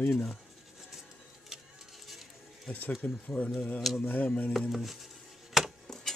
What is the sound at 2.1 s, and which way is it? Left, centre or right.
Music, centre.